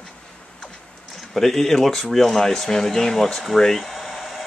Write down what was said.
But it looks real nice, man. The game looks great.